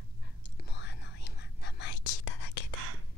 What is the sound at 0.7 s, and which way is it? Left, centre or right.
Whispering, left.